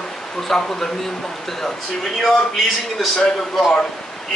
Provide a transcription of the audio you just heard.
और आपको धर्मी हम पहुंचते जाते। See, when you are pleasing in the sight of God,